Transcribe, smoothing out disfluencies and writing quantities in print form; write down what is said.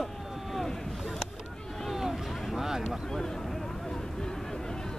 Madre, más fuerte.